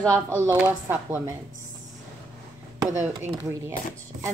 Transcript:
Off Aloha supplements for the ingredient. And